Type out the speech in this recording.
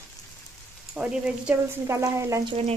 और ये वेजिटेबल्स निकाला है लंच बनेगा।